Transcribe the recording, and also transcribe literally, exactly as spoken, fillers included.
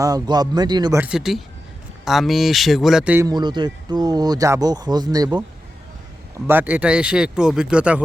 Government university, আমি সেগুলাতেই মূলত একটু যাব, খোঁজ নেব। বাট এটা এসে একটু অভিজ্ঞতা।